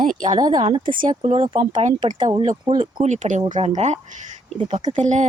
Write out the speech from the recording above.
அதாவது anaesthesia chloroform பயன்படுத்த உள்ள கூலிப்படை விட்றாங்க. இது பக்கத்தில்.